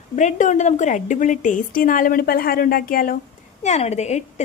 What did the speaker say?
Bread കൊണ്ട് നമുക്കൊരു അടിപൊളി ടേസ്റ്റി 4 മണി പലഹാരം ഉണ്ടാക്കിയാലോ? ഞാനിവിടെ 8